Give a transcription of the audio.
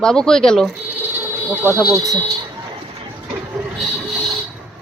বাবু কই গেল? ও কথা বলছে।